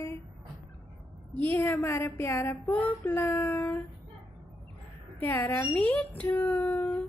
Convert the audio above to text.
ये है हमारा प्यारा पोपला, प्यारा मीठू।